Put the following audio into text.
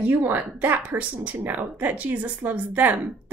You want that person to know that Jesus loves them.